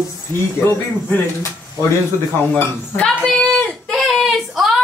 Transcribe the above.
ठीक है, गोभी मिलेगी। ऑडियंस को दिखाऊंगा नहीं। कपिल तेज।